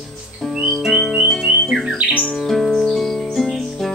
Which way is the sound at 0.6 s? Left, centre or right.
Centre.